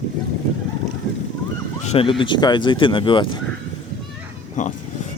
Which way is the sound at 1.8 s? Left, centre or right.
Left.